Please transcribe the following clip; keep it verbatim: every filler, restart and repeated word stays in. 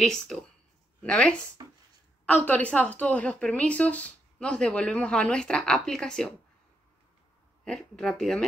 Listo. Una vez autorizados todos los permisos, nos devolvemos a nuestra aplicación. A ver, rápidamente.